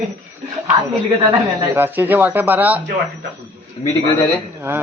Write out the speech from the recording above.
हात निलगताना. रश्श्याच्या वाट्या भरा. मी तिकडे रे. हा.